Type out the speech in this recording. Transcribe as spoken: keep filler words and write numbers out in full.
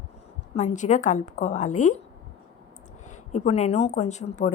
మంచిగా కలుపుకోవాలి. ఇప్పుడు నేను కొంచెం పొడి.